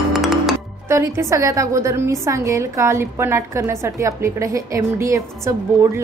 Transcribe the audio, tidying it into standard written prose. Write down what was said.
तर इथे सगळ्यात अगोदर मी सांगेल का लिप्पन आर्ट करण्यासाठी आपल्याकडे हे MDFचं बोर्ड.